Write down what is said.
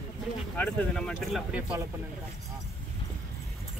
அடுத்தது நம்ம ட்ரில் அப்படியே ஃபாலோ பண்ணுங்க.